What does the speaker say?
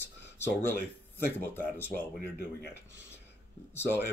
So really think about that as well when you're doing it. So